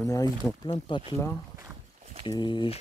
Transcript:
On arrive dans plein de patelins et je